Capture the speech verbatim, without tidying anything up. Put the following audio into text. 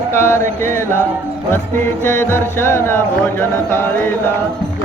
Car केला, बस्तीचे दर्शन भोजन थाळीला.